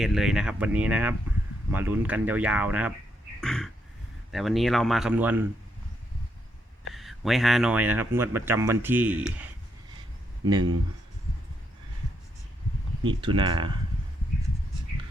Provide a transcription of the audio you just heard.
ศเลยนะครับ วันนี้นะครับ มาลุ้นกันยาวๆนะครับ แต่วันนี้เรามาคำนวณ หวยฮานอยนะครับ งวดประจำวันที่ 1 มิถุนา